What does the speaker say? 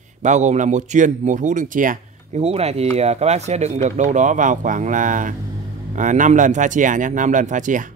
Bao gồm là một chuyên, một hũ đựng chè. Cái hũ này thì các bác sẽ đựng được đâu đó vào khoảng là 5 lần pha chè nhé, 5 lần pha chè.